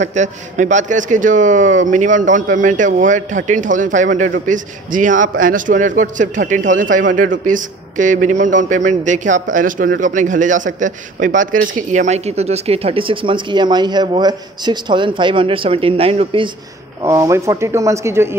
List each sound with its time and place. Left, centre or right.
0.0 s a man's voice: right
17.0 s speech: centre